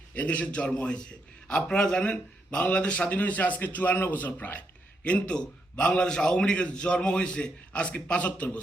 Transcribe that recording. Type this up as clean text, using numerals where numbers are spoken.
এদেশের জন্ম হয়েছে। আপনারা জানেন বাংলাদেশ স্বাধীন হয়েছে আজকে 54 বছর প্রায়, কিন্তু বাংলাদেশ আওয়ামী লীগের জন্ম হয়েছে আজকে 75 বছর।